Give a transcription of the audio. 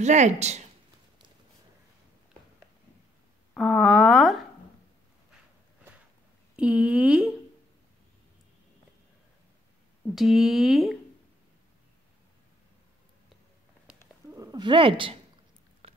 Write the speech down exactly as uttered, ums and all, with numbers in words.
Red. R E D, red.